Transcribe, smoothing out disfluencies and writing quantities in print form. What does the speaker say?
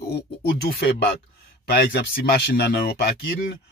Ou di w fè bak. Pa egzanp, si machin nan nan yon pakin.